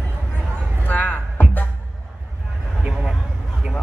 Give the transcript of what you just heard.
มาจริงปะ จริงไหมเนี่ยจริงปะ